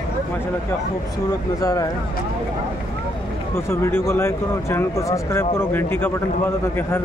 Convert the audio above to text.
माशाल्लाह क्या खूबसूरत नज़ारा है। दोस्तों वीडियो को लाइक करो, चैनल को सब्सक्राइब करो, घंटी का बटन दबा दो ताकि हर।